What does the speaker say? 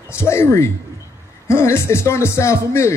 Slavery. Huh, it's starting to sound familiar.